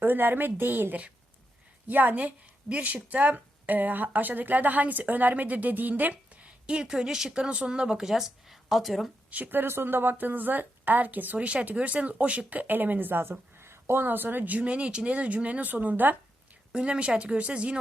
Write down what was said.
Önerme değildir? Yani bir şıkta aşağıdakilerde hangisi önermedir dediğinde ilk önce şıkların sonuna bakacağız. Atıyorum. Şıkların sonunda baktığınızda eğer ki soru işareti görürseniz o şıkkı elemeniz lazım. Ondan sonra cümlenin içinde ya da cümlenin sonunda ünlem işareti görürseniz yine